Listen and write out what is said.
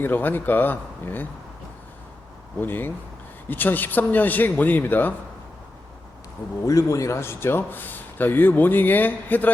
이라고 하니까, 예. 모닝 2013년식 모닝입니다. 뭐 올리브 모닝이라 할 수 있죠. 자, 이 모닝의 헤드라이트.